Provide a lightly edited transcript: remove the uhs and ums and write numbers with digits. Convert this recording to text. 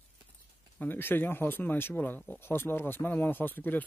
Mana ushlagan hosil mana shu bo'ladi. Hosil orqasi mana hosil ko'ryapsiz.